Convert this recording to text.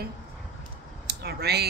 All right.